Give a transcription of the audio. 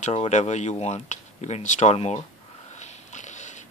Or whatever you want. You can install more.